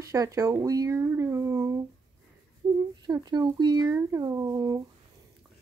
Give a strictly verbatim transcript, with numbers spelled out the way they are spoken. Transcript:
Such a weirdo. You're such a weirdo.